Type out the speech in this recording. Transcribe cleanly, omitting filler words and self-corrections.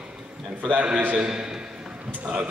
And for that reason,